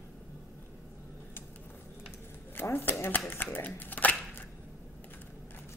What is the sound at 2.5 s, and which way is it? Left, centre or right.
Typewriter, left.